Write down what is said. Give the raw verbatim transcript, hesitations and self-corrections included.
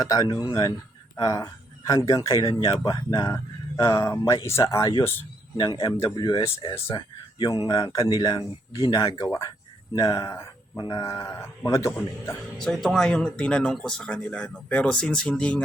Katanungan, ah, hanggang kailan niya ba na ah, maisaayos ng M W S S ah, yung ah, kanilang ginagawa na mga mga dokumento. So ito nga yung tinanong ko sa kanila, no? Pero since hindi